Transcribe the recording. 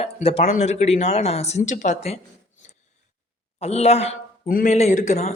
இந்த பண நெருக்கடினால் நான் செஞ்சு பார்த்தேன். அல்லாஹ் உண்மையிலே இருக்கிறான்.